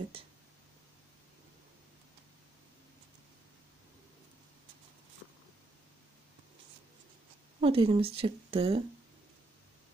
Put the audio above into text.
Evet. Modelimiz çıktı.